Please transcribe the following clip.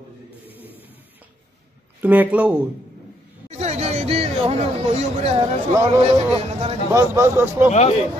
তুমি একলাও? বাস, বাস, বাস।